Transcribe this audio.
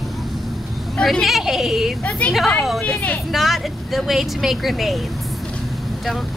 Grenades? No, this is not the way to make grenades. Don't.